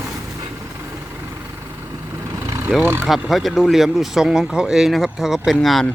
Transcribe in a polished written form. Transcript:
เดี๋ยวคนขับเขาจะดูเหลี่ยมดูทรงของเขาเองนะครับ ถ้าเขาเป็นงาน